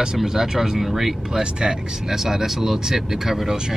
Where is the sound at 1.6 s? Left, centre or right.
Right.